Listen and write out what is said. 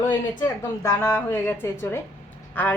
এনেছে, একদম দানা হয়ে গেছে এঁচোড়ে। আর